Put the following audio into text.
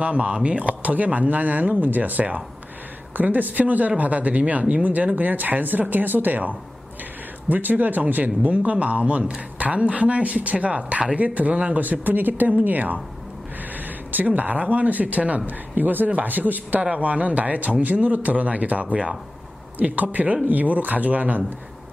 마음이 어떻게 만나냐는 문제였어요. 그런데 스피노자를 받아들이면 이 문제는 그냥 자연스럽게 해소돼요. 물질과 정신, 몸과 마음은 단 하나의 실체가 다르게 드러난 것일 뿐이기 때문이에요. 지금 나라고 하는 실체는 이것을 마시고 싶다라고 하는 나의 정신으로 드러나기도 하고요. 이 커피를 입으로 가져가는